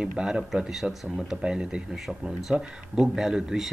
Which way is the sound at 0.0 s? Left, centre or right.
Centre.